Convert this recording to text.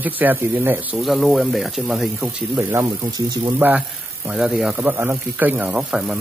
Chiếc xe thì liên hệ số Zalo em để ở trên màn hình 0975 109 943. Ngoài ra thì các bác ấn đăng ký kênh ở góc phải màn.